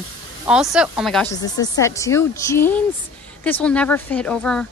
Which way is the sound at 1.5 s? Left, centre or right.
Centre.